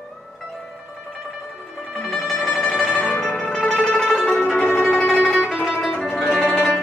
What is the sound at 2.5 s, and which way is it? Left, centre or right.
Music, left.